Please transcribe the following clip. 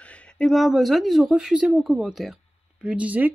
Et ben Amazon, ils ont refusé mon commentaire. Je disais.